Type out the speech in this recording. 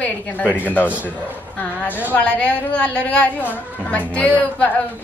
പേടിക്കേണ്ട ആവശ്യമില്ല. അത് വളരെ ഒരു നല്ലൊരു കാര്യമാണ്. മറ്റ്.